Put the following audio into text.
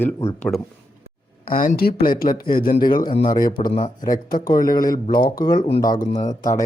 ഇതിൽ ഉൾപ്പെടും. Anti platelet ഏജന്റുകൾ എന്നറിയപ്പെടുന്ന രക്തക്കുഴലുകളിൽ ബ്ലോക്കുകൾ ഉണ്ടാകുന്നത്.